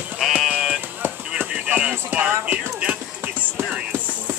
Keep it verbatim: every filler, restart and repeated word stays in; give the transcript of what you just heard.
Uh, new interview data acquired near-death experience.